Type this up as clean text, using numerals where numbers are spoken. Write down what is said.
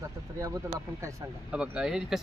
जातात, तर याबद्दल आपण काय सांगा? हा बघा, हे कसं.